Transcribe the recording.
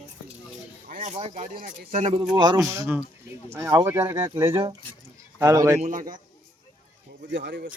અહીંયા ભાઈ ગાડીના કિસ્સા ને બધું બહુ સારું મળે. અહીંયા આવો ત્યારે કંઈક લેજો. હાલો ભાઈ. મુલાકાત બહુ બધી સારી વસ્તુ.